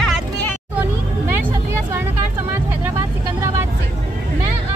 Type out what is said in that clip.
सोनी, मैं क्षत्रिय स्वर्णकार समाज हैदराबाद सिकंदराबाद से। मैं।